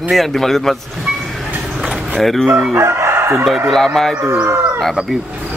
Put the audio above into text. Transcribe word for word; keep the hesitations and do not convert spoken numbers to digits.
Ini yang dimaksud Mas Heru Kunto itu lama itu. Nah, tapi.